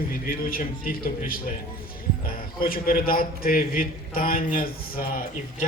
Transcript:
Відвідувачам, ті, хто прийшли. Хочу передати вітання за і.